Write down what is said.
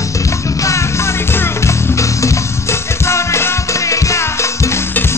The 520 crew. It's all night long here, y'all.